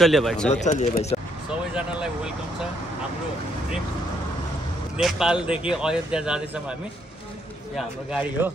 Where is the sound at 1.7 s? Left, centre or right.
Centre.